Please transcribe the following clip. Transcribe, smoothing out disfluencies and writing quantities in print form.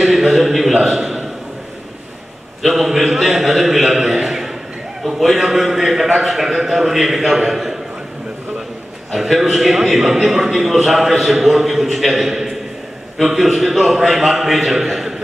भी नजर नहीं मिला सकते। जब वो मिलते हैं, नजर मिलाते हैं, तो कोई ना कोई उनको कटाक्ष कर देता है, वो ये बिका हुआ है। और फिर उसकी इतनी हिम्मत नहीं पड़ती कि वो सामने से बोल के कुछ कह दे, क्योंकि उसने तो अपना ईमान बेच रखा है।